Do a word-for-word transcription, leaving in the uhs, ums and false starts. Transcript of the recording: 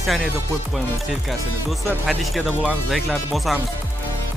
Описание da qo'yib qo'yaman ссылка sini. Do'stlar, поддержка da bo'lamiz, layklarni bosamiz.